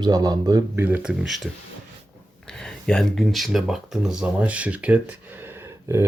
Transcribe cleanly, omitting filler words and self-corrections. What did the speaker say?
İmzalandığı belirtilmişti. Yani gün içinde baktığınız zaman şirket